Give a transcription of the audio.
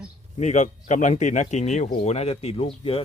นี่ก็กำลังติดนะกิ่งนี้โอ้โหน่าจะติดลูกเยอะ